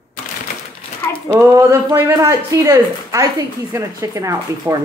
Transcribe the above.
Oh, the Flamin' Hot Cheetos. I think he's going to chicken out before